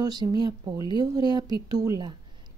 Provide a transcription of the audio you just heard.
Μια πολύ ωραία πιτούλα.